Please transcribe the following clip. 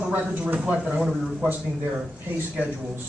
The record to reflect that I'm going to be requesting their pay schedules.